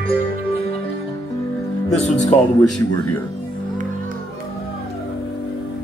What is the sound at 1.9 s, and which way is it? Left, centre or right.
Speech, left.